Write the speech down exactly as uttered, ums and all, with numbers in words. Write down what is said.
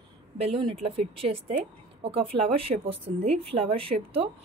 Balloon ఇట్లా fit చేస్తే ఒక ఫ్లవర్ షేప్ వస్తుంది. ఫ్లవర్ షేప్తో.